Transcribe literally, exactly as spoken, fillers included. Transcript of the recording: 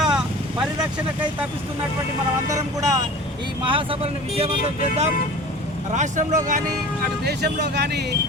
పరిరక్షణకై తపిస్తున్నటువంటి మనం అందరం కూడా ఈ మహాసభలను విజయవంతం చేద్దాం. రాష్ట్రంలో కానీ అటు దేశంలో కానీ.